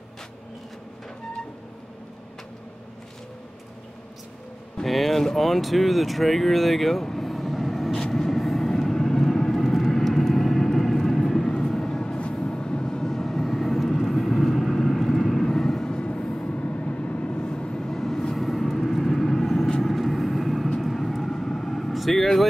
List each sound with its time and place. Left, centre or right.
4.8 s speech: centre
7.9 s vehicle: centre